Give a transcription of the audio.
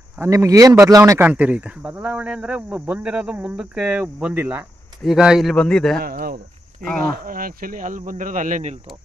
ನಿಮ್ಗೆ ಏನು ಬದಲಾವಣೆ ಕಾಣ್ತೀರಿ ಈಗ? ಬದಲಾವಣೆ ಅಂದರೆ ಬಂದಿರೋದು ಮುಂದಕ್ಕೆ ಬಂದಿಲ್ಲ. ಈಗ ಇಲ್ಲಿ ಬಂದಿದೆ. ಹೌದು, ಈಗ ಆ್ಯಕ್ಚುಲಿ ಅಲ್ಲಿ ಬಂದಿರೋದು ಅಲ್ಲೇ ನಿಲ್ತು.